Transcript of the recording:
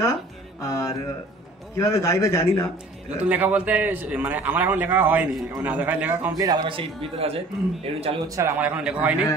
আর কিভাবে গাইবে জানি না। নতুন লেখা বলতে মানে আমার এখন লেখা হয়নি, মানে আধার কার্ড লেখা কমপ্লিট, আধার কার্ড সেই ভিতরে আছে, এরকম চালু হচ্ছে, আর আমার এখন লেখা হয়নি।